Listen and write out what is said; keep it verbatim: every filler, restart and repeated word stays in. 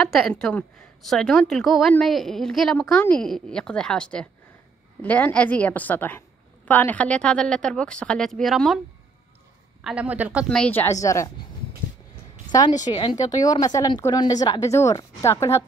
حتى أنتم تصعدون تلقوه وين ما يلقي له مكان يقضي حاجته، لأن اذيه بالسطح. فأنا خليت هذا ال litter box وخليت بيه رمل على مود القط ما يجي على الزرع. ثاني شيء عندي طيور، مثلا تقولون نزرع بذور تاكلها.